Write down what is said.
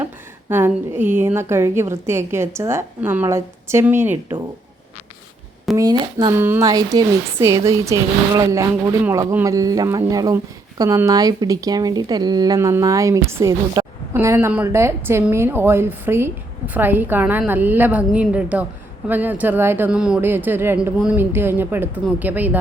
ഈ കഴുകി വൃത്തിയാക്കി വെച്ചത് നമ്മൾ ചെമ്മീനിട്ടു. മീൻ നന്നായിട്ട് മിക്സ് ചെയ്ത് ഈ ചേരുവകളെല്ലാം കൂടി മുളകും എല്ലാം മഞ്ഞളും ഒക്കെ നന്നായി പിടിക്കാൻ വേണ്ടിയിട്ട് എല്ലാം നന്നായി മിക്സ് ചെയ്തു കേട്ടോ. അങ്ങനെ നമ്മളുടെ ചെമ്മീൻ oil free fry കാണാൻ നല്ല ഭംഗിയുണ്ട് കേട്ടോ. അപ്പം ഞാൻ ചെറുതായിട്ടൊന്ന് മൂടി വെച്ച് ഒരു 2-3 മിനിറ്റ് കഴിഞ്ഞപ്പോൾ എടുത്ത് നോക്കിയപ്പോൾ ഇതാ.